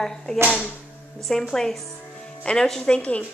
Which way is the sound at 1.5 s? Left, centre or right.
Centre.